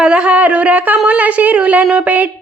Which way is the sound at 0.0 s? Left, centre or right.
Right.